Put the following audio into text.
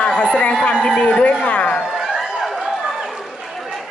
ขอแสดงความยินดีด้วยค่ะ